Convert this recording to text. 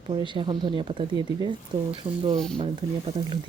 পরে সে এখন ধনিয়া পাতা দিয়ে দিবে। তো সুন্দর মানে ধনিয়া পাতাগুলো।